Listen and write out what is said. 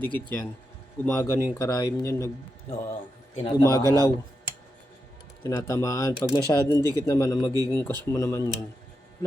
Dikit yan, gumagano yung karayom niyan, Oo, tinatamaan. Gumagalaw. Tinatamaan. Pag masyadong dikit naman, ang magiging cause mo naman yun.